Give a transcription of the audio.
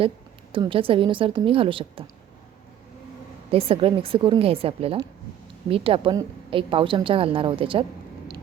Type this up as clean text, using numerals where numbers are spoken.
तुमच्या चवीनुसार तुम्ही घालू शकता. ते सगळं मिक्स करून घ्यायचं आहे आपल्याला. मीठ आपण एक पाव चमचा घालणार आहोत त्याच्यात.